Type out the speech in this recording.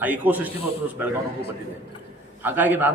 ಆ eco system ಇವತ್ತು ಬೆಳಗಾವಿಗೂ ಬಂದಿದೆ. ಹಾಗಾಗಿ ನಾನು.